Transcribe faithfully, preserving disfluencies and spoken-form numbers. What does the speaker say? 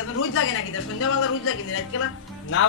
রোজ লাগে নাকি? সন্ধ্যাবেলা রোজ লাগে না রাতকেলা? না।